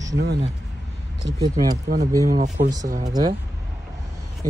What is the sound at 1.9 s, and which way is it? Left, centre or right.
Speech, right.